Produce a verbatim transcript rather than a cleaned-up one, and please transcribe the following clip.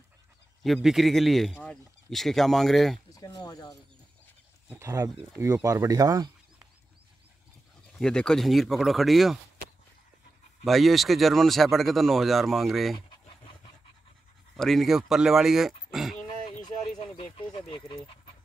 ये बिक्री के लिए? हाँ जी। इसके क्या मांग रहे हैं? इसके नौ हजार रुपये। थारा व्यापार बढ़िया। ये देखो झंझीर पकड़ो खड़ी हो भाई। इसके जर्मन शेफर्ड के तो नौ हज़ार मांग रहे हैं और इनके ऊपर ले वाली के इसे और इसे नहीं बेचते, इसे बेच रहे।